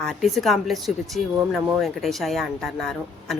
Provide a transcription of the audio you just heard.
RTC complex చూపించి ఓం నమో వెంకటేశాయ అంటున్నారు.